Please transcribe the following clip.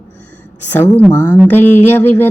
సౌమాంగళ్య.